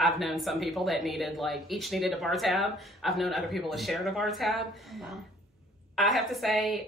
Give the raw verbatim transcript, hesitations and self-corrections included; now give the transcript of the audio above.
I've known some people that needed, like, each needed a bar tab. I've known other people that shared a bar tab. Oh, wow. I have to say,